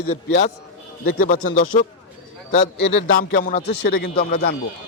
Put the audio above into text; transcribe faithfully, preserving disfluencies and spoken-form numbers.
সাইজের পেঁয়াজ দেখতে পাচ্ছেন দর্শক। তা এটার দাম কেমন আছে সেটা কিন্তু আমরা জানবো।